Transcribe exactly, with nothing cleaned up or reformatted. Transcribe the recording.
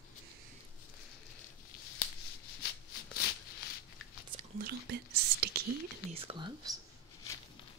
It's a little bit sticky in these gloves.